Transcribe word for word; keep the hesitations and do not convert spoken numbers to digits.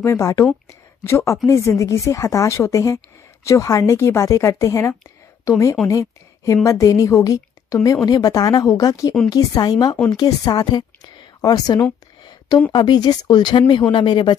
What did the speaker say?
में बांटो जो अपनी ज़िंदगी से हताश होते हैं, जो हारने की बातें करते हैं ना, तुम्हें उन्हें हिम्मत देनी होगी, तुम्हें उन्हें बताना होगा कि उनकी साई माँ उनके साथ है। और सुनो, तुम अभी जिस उलझन में हो ना मेरे बच्चे।